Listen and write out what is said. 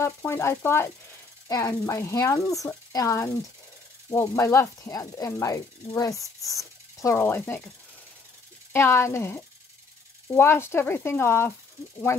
That point, I thought, and my hands, and, well, my left hand and my wrists, plural, I think. And washed everything off, went